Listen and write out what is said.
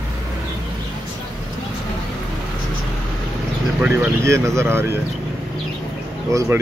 ये बड़ी वाली ये नज़र आ रही है, बहुत बड़ी।